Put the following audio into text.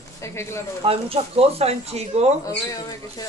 Es que claro. Hay muchas cosas, ¿eh, chicos? A ver, que sea.